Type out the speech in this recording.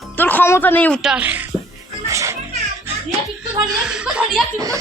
তোর ক্ষমতা নেই উঠার।